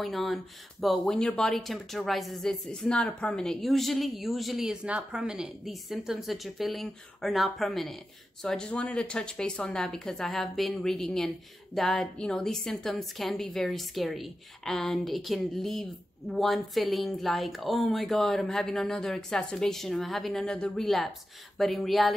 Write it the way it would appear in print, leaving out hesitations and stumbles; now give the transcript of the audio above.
On. But when your body temperature rises, it's not a permanent. Usually it's not permanent. These symptoms that you're feeling are not permanent. So I just wanted to touch base on that because I have been reading and that, you know, these symptoms can be very scary and it can leave one feeling like, oh my God, I'm having another exacerbation, I'm having another relapse. But in reality,